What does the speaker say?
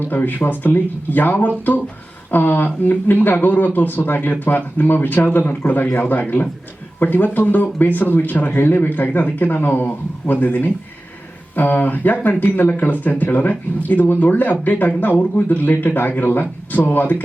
ಅಂತ ವಿಶ್ವಾಸದಲ್ಲಿ ಯಾವತ್ತೂ ನಿಮ್ಗೆ ಅಗೌರವ ತೋರಿಸೋದಾಗ್ಲಿ ಅಥವಾ ನಿಮ್ಮ ವಿಚಾರದಲ್ಲಿ ನಡ್ಕೊಳ್ಳೋದಾಗ್ಲಿ ಯಾವುದೂ ಆಗಿಲ್ಲ. ಬಟ್ ಇವತ್ತೊಂದು ಬೇಸರದ ವಿಚಾರ ಹೇಳಲೇಬೇಕಾಗಿದೆ, ಅದಕ್ಕೆ ನಾನು ಬಂದಿದ್ದೀನಿ. ಯಾಕೆ ನನ್ನ ಟೀಮ್ನೆಲ್ಲ ಕಳಿಸ್ತೆ ಅಂತ ಹೇಳಿದ್ರೆ, ಇದು ಒಂದು ಒಳ್ಳೆ ಅಪ್ಡೇಟ್ ಆಗಿಂದ ಅವ್ರಿಗೂ ಇದು ರಿಲೇಟೆಡ್ ಆಗಿರಲ್ಲ. ಸೊ ಅದಕ್ಕೆ.